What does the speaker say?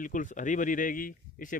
बिल्कुल हरी भरी रहेगी। इसे।